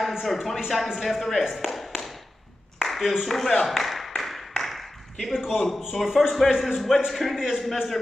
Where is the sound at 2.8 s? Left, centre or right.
Centre.